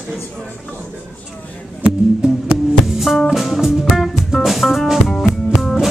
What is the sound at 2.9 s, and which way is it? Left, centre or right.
Music, centre.